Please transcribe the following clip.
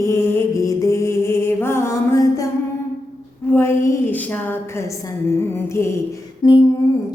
ഏകി ദേവാമൃതം. വൈശാഖസന്ധ്യേ നിൻ.